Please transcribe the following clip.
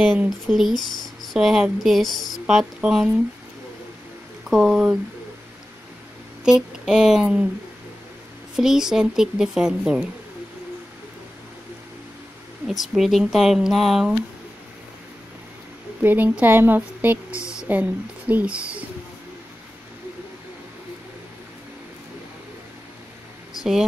And fleas. So I have this spot on called Tick and Fleas and Tick Defender. It's breeding time now. Breeding time of ticks and fleas. So yeah.